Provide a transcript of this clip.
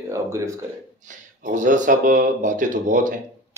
आप गिरफ्त करें। अफ़ज़ल साहब, बातें तो बहुत हैं।